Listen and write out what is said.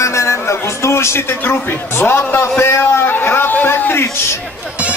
На гостуващите групи. Златна фея, град Петрич.